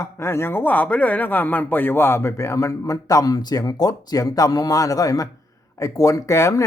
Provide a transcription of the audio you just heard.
อย่างก็ว่าไปเลยนะครับ มันไปว่าไป มันต่ำ เสียงกดเสียงต่ำลงมาแล้วก็ หันก่อ ไอ้กวนแกมเนี่ย